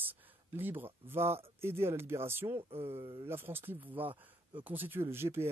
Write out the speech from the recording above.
libre va aider à la libération. La France libre va constituer le GPRF.